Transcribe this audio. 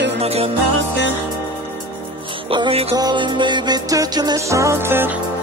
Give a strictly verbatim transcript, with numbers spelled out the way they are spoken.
I got nothing. Why are you calling, baby? Touching is something.